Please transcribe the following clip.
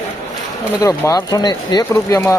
તો મિત્રો, 1201 રૂપિયામાં.